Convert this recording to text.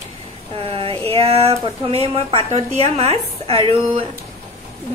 এয়া প্ৰথমে মই পাতত দিয়া মাছ আৰু।